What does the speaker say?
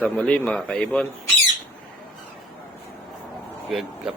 Sa muli mga kaibon.